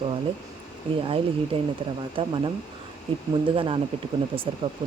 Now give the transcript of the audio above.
ఈ oil heat అయిన తర్వాత మనం ఈ ముందుగా నానబెట్టుకున్న పెసరపప్పు.